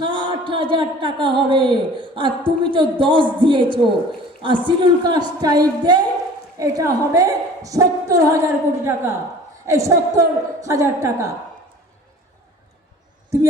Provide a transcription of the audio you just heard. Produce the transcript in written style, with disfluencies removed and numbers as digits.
60,000 টাকা হবে, আর তুমি তো 10 দিয়েছো। আর শিডিউল কাস্ট ট্রাইবদের এটা হবে 70,000 কোটি টাকা, এই 70,000 টাকা। তুমি।